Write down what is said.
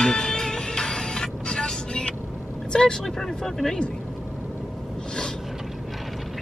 It's actually pretty fucking easy.